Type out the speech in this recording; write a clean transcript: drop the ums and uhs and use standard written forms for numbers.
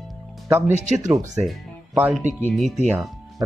तब निश्चित रूप से पार्टी की नीतियां।